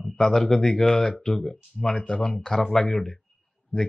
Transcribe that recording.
তাদেরকে দিকে একটু মানে তখন খারাপ লাগে ওঠে যে।